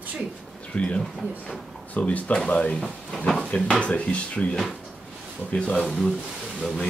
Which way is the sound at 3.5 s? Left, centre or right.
Left.